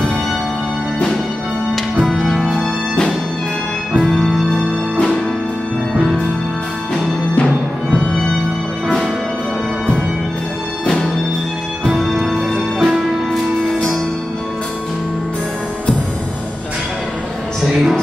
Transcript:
Seguimos.